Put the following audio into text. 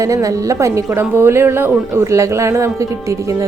തന്നെ നല്ല പന്നിക്കുടം പോലെയുള്ള ഉരുളകളാണ് നമുക്ക് കിട്ടിയിരിക്കുന്നത്.